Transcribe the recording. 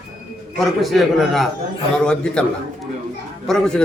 পরে কইছে বলে না, আমার ওয়াইফ দিতাম না। পরে কইছে।